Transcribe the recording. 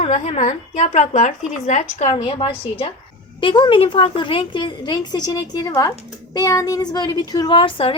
Hemen yapraklar, filizler çıkarmaya başlayacak. Begonvil'in farklı renk seçenekleri var. Beğendiğiniz böyle bir tür varsa.